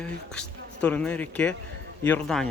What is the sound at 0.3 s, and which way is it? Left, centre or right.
Speech, centre.